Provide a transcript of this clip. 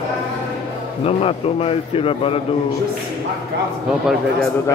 Não matou, mas tirou a bola do... Vamos para o vereador da.